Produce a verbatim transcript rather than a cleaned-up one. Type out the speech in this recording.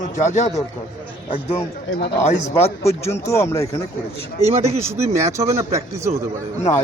যা যা দরকার, একদম আইস বাথ পর্যন্ত আমরা এখানে করেছি। এই মাঠে কি শুধু ম্যাচ হবে না প্র্যাকটিসও হতে পারে? না।